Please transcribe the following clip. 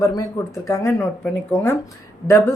நம்பருமே கொடுத்துருக்காங்க, நோட் பண்ணிக்கோங்க. டபுள்.